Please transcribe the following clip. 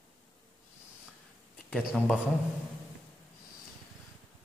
Diqqətlə baxın.